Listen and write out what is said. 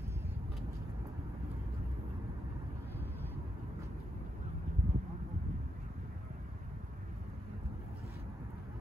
(no speech)